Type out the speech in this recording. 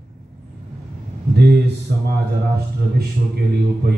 देश, समाज, राष्ट्र, विश्व के लिए उपयोगी।